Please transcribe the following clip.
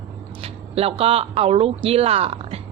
แล้วก็เอาลูกยี่หร่า